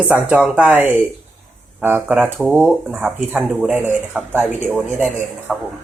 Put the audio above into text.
สั่งจองใต้ กระทู้นะครับที่ท่านดูได้เลยนะครับ ใต้วิดีโอนี้ได้เลยนะครับผม